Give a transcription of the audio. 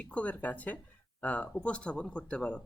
শিক্ষকের কাছে উপস্থাপন করতে পারো।